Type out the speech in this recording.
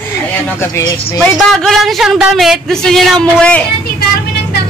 Ayan o, gabi. May bago lang siyang damit. Gusto niya na umuwi. Tita Armin ng damit.